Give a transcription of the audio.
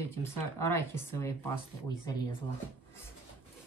Этим, с арахисовой пастой. Ой, залезла.